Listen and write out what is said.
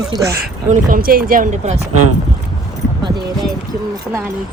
Uniform change ആവുന്നുണ്ട് ഇപ്രാവശ്യം. അപ്പൊ അത് ഏതായിരിക്കും എന്നൊക്കെ.